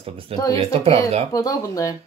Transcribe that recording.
Występuje, to jest to prawda. Podobne.